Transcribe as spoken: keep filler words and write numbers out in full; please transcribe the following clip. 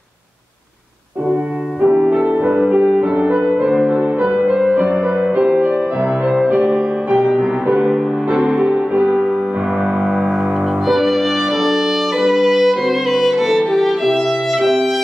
(no speech)